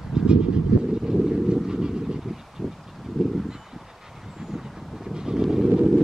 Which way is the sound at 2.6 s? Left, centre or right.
Centre.